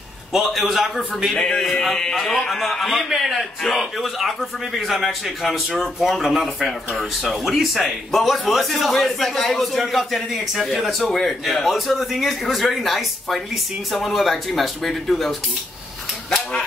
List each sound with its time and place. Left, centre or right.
0.3 s a man's voice: centre
1.3 s a man's voice: centre